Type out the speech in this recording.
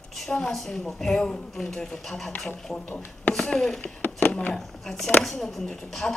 출연하신 뭐 배우분들도 다 다쳤고 또 무술 정말 같이 하시는 분들도 다.